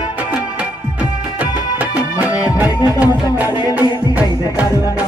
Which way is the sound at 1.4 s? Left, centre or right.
Centre.